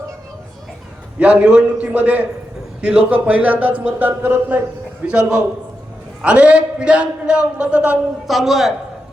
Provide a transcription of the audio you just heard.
या निवडणुकीमध्ये ही लोक पहिल्यांदाच मतदान करत नाहीत विशाल भाऊ, अनेक पिढ्यानपिढ्या मतदान चालू आहे.